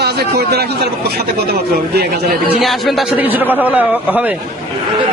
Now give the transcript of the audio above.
আছে, খরিদ্দার আসলে তার সাথে কথাবার্তা হবে, 2-1 হাজার এদিক। যিনি আসবেন তার সাথে কিছুটা কথা বলা হবে।